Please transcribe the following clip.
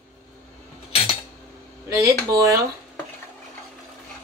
Let it boil.